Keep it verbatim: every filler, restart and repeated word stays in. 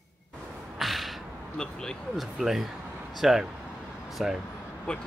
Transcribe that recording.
Lovely. Lovely. So, so. What?